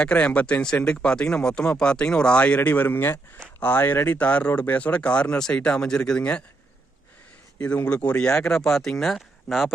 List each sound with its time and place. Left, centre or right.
0.0 s speech: centre
2.6 s speech: left; by 6.4 s centre
7.9 s speech: centre